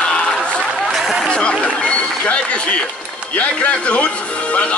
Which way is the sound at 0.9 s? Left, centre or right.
Centre.